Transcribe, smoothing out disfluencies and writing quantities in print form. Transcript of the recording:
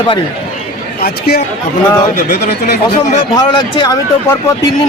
পারি। আজকে আপনার দল অসম্ভব ভালো লাগছে। আমি তো পরপর 3 দিন।